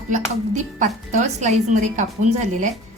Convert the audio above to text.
आपला अगदी पातळ स्लाईसमध्ये कापून झालेला आहे.